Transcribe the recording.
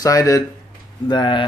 Decided that.